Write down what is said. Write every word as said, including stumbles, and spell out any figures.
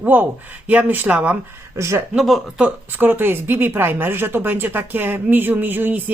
Wow, ja myślałam, że, no bo to, skoro to jest B B Primer, że to będzie takie miziu, miziu i nic nie.